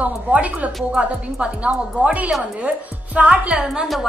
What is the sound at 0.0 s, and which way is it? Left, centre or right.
A woman's voice, right.